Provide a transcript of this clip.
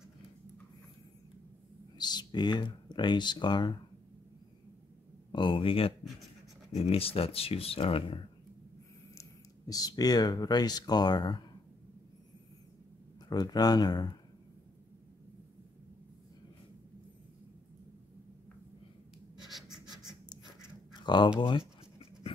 Spear, race car. Oh, we missed that shoes earlier. Spear, race car, Roadrunner. Cowboy.